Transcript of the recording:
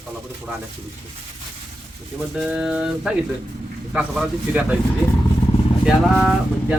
कोल्हापूर पुढे आल्या असतील. मग ते म्हटलं, सांगितलं तासाभरात दिसते आता इथे त्याला. म्हणजे.